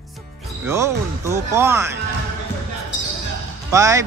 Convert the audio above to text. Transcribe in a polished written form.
Yun, 2 point. 5.